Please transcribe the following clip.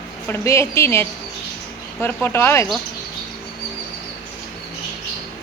પણ બેહતી ને પરપોટો આવે ગો.